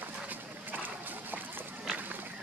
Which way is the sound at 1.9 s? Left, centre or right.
Right.